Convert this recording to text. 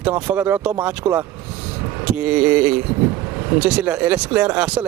Tem um afogador automático lá, que não sei se ele acelera.